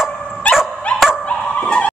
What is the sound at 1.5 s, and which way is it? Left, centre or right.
Dog, left.